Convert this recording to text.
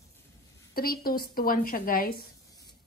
3 2 1 siya, guys.